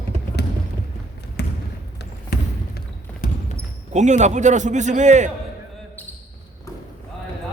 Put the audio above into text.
공격 나쁘잖아. 수비 수비.